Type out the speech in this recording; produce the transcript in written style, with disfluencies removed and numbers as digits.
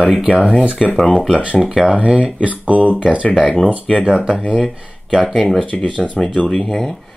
बीमारी क्या है, इसके प्रमुख लक्षण क्या है, इसको कैसे डायग्नोस किया जाता है, क्या क्या इन्वेस्टिगेशंस में जरूरी हैं।